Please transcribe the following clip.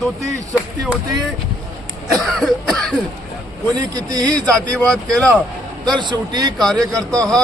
होती, शक्ती होती. कोणी कितीही जातीवाद केला तर शेवटी कार्यकर्ता हा.